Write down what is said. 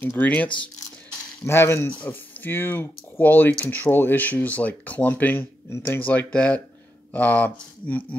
ingredients. I'm having a few quality control issues like clumping and things like that.